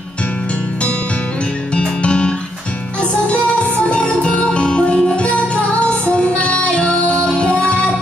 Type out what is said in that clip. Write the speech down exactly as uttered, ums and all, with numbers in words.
朝目覚めると森の中をさまよって。